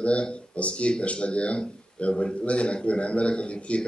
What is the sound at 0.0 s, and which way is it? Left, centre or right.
Speech, left.